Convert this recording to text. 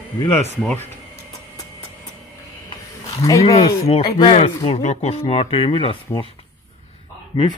Mi lesz most? Mi lesz most? Mi lesz most, Dakos Máté? Mi lesz most? Mi?